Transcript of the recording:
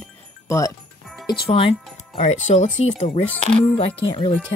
But it's fine. Alright, so let's see if the wrists move. I can't really tell.